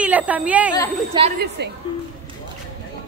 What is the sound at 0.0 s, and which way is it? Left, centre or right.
Speech, centre.